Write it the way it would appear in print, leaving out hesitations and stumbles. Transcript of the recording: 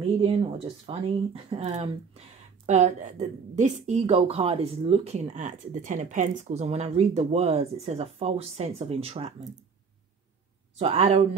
Comedian or just funny. But this ego card is looking at the Ten of Pentacles, and when I read the words, it says a false sense of entrapment. So I don't